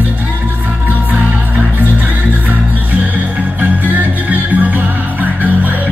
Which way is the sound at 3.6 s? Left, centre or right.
Right.